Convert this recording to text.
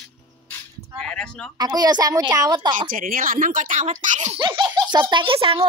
Beres no. Aku ya sangu cawet tok. Jarine lanang kok cawetan. Sopteke sangu.